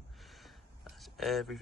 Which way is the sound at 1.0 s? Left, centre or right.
Centre.